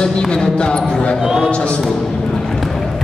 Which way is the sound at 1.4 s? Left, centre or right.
Left.